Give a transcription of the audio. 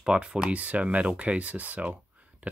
Spot for these metal cases, so that